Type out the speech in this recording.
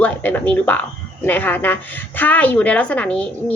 ด้วยเป็นแบบนี้หรือเปล่านะคะนะถ้าอยู่ในลักษณะนี้มี